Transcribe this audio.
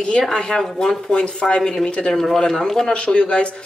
Here I have 1.5 millimeter dermaroller, and I'm gonna show you guys.